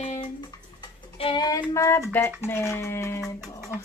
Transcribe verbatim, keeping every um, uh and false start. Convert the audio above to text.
And my Batman. Oh.